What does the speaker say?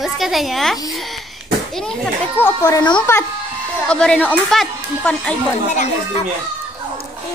Terus katanya ini HP ku Oppo Reno 4. Oppo Reno 4 bukan iPhone.